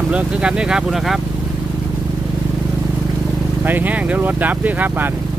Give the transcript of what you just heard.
เลิกคือกันนี่ครับคุณนะครับ ไปแห้งเดี๋ยวรถดับดิครับบาดนี้